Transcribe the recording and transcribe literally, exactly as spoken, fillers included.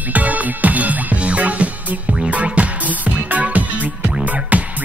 (no speech)